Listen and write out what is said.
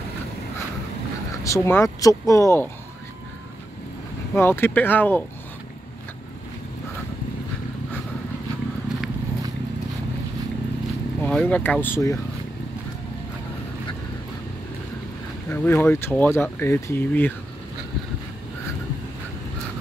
數碼竹喎，哇！我鐵壁下喎。哇！應該夠水啊！會可以坐隻 ATV。